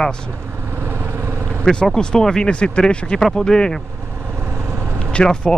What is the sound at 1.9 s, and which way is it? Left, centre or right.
Speech, centre.